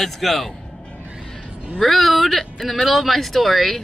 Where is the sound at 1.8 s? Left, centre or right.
Centre.